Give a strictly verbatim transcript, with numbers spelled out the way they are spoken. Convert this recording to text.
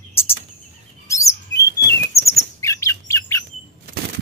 (no speech)